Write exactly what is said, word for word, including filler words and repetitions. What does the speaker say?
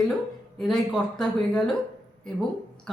এলো, এরাই কর্তা হয়ে গেল এবং।